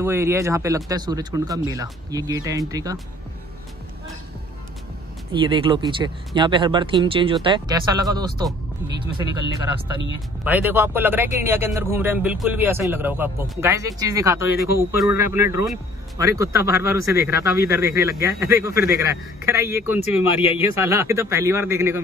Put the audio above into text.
वो एरिया है जहाँ पे लगता है सूरजकुंड का मेला। ये गेट है एंट्री का, ये देख लो पीछे, यहाँ पे हर बार थीम चेंज होता है। कैसा लगा दोस्तों? बीच में से निकलने का रास्ता नहीं है भाई। देखो आपको लग रहा है कि इंडिया के अंदर घूम रहे हैं, बिल्कुल भी ऐसा नहीं लग रहा होगा आपको। गाइस एक चीज दिखाता हूँ, ये देखो ऊपर उड़ रहा है अपना ड्रोन और एक कुत्ता बार बार उसे देख रहा था, अभी इधर देखने लग गया है। देखो फिर देख रहा है, कह रहा है ये कौन सी बीमारी है ये साला, ये तो पहली बार देखने को।